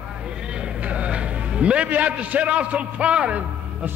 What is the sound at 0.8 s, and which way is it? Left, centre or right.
A man's voice, right.